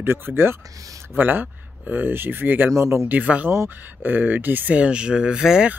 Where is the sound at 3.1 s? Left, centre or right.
Right.